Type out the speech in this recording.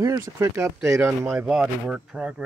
Here's a quick update on my bodywork progress.